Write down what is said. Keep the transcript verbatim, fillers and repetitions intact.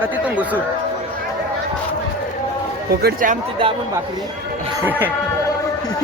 तिथून घुसू. फुकटची आमची दाबून भाकरी.